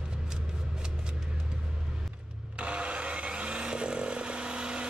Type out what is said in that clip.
(no speech)